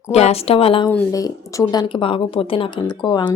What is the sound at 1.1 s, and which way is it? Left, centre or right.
Speech, left.